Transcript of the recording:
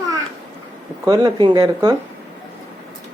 खोल ना, फिंगर खोल.